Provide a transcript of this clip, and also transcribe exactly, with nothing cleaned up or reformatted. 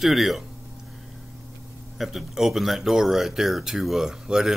Studio. Have to open that door right there to uh, let in.